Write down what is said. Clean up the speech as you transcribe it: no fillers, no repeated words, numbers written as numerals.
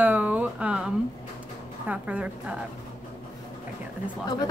So, without further, I just lost my